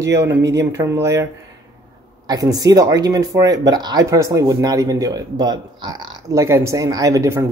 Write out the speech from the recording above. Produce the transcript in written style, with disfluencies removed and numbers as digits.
in a medium-term layer. I can see the argument for it, but I personally would not even do it. But like I'm saying, I have a different